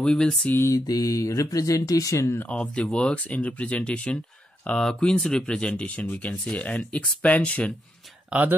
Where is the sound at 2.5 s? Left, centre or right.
Centre.